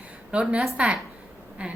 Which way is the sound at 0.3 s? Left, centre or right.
Right.